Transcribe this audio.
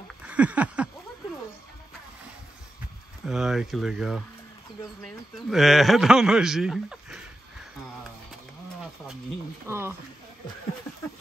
Outro. Ai, que legal. Que gosmento. É, dá um nojinho. Ah, faminto. Ó.